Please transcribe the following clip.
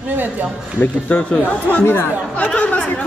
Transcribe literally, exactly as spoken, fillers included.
Nu vet jag. Me quitó su. Mira.